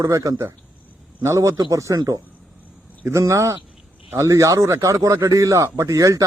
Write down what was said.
ಕೊಡ್ಬೇಕಂತೆ 40%. ಇದನ್ನ ಅಲ್ಲಿ ಯಾರು ರೆಕಾರ್ಡ್ ಕೊಡಕ್ ರೆಡಿ ಇಲ್ಲ, ಬಟ್ ಹೇಳ್ತಾ.